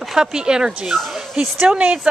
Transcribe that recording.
The puppy energy. He still needs